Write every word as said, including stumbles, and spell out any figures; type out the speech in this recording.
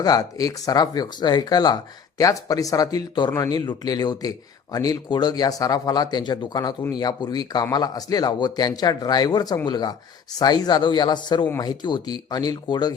भागात एक सराफ व्यावसायिकाला त्याच परिसरातील तरुणांनी लुटलेले होते. अनिल कोडग या सराफाला त्यांच्या दुकानातून यापूर्वी कामाला असलेला व त्यांच्या ड्रायव्हरचा मुलगा साई जाधव याला सर्व माहिती होती. अनिल कोडग.